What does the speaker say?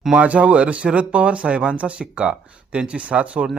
माझ्यावर शरद पवार साहेबांचा शिक्का, त्यांची साथ सोडण्या.